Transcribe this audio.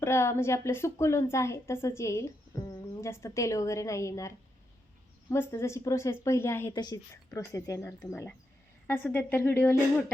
म्हणजे आपलं सुक्कं लोणचं आहे तसंच येईल, जास्त तेल वगैरे नाही येणार. मस्त जशी प्रोसेस पहिली आहे तशीच प्रोसेस येणार तुम्हाला. असू देत, तर व्हिडिओ लय मोठा.